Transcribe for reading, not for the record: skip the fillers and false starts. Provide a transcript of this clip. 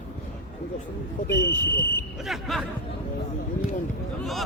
공격수는 허대윤 씨고, 우리 윤인원.